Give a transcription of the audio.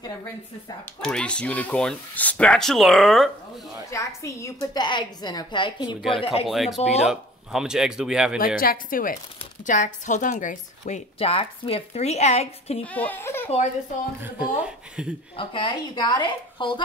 Gonna rinse this out quick. Grace Unicorn spatula. Oh, yeah. Jaxie, you put the eggs in, okay? Can you pour the eggs in the bowl? We got a couple eggs beat up. How much eggs do we have in there? Let Jax do it. Jax, hold on, Grace. Wait, Jax, we have 3 eggs. Can you pour this all into the bowl? Okay, you got it? Hold